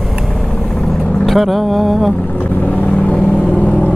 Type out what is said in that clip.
Ta-da!